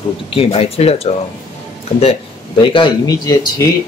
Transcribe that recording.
느낌이 많이 틀려져. 근데 내가 이미지에 제일